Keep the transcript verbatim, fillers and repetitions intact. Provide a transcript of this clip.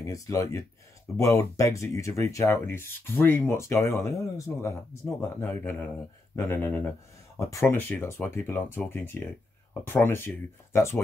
It's like you, the world begs at you to reach out and you scream what's going on. No, no, it's not that. It's not that. No, no, no, no, no, no, no, no, no. I promise you that's why people aren't talking to you. I promise you that's why.